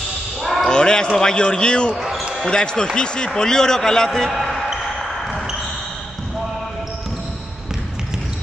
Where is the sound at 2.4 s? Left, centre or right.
Centre.